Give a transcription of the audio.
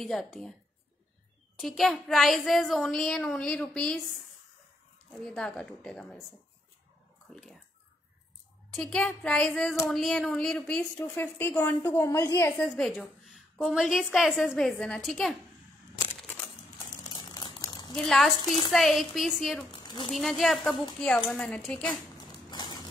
जाती हैं, ठीक है। Price is only and only rupees, अब ये धागा टूटेगा मेरे से, खुल गया, ठीक है। Price is only and only rupees 250। Gone to Komal ji, SS भेजो कोमल जी, इसका SS भेज देना, ठीक है। ये लास्ट पीस था, एक पीस ये रुबीना जी आपका बुक किया हुआ मैंने, ठीक है।